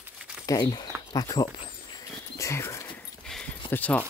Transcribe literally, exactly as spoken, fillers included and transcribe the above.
Getting back up to the top.